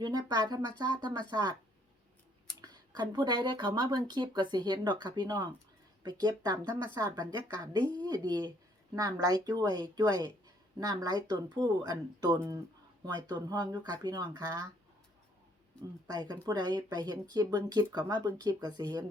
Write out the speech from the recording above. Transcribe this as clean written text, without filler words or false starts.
อยู่ในป่าธรรมชาติธรรมชาติ คันผู้ใดได้เข้ามาเบิ่งคลิปก็สิเห็นดอกค่ะพี่น้อง ไปเก็บตามธรรมชาติบรรยากาศดีดีน้ำไหลจ้วยจ้วยน้ำไหลตนผู้อันตนห้วยตนห้องอยู่ค่ะพี่น้องค่ะ ไปกันผู้ใดไปเห็นคลิปเบิ่งคลิปเข้ามาเบิ่งคลิปก็สิเห็น